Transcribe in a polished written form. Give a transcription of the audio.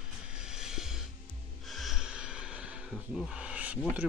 Ну, смотрим.